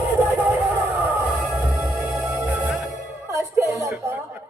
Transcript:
ಅಷ್ಟೇ ಅಲ್ಲಪ್ಪ.